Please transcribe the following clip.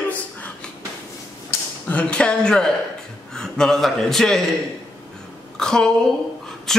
Kendrick. No, not that J. Cole.